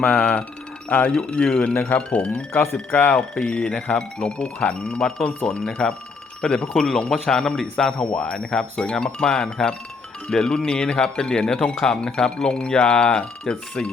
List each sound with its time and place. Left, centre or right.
0.0 s speech: centre